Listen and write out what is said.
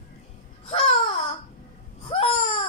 Ha. Ha.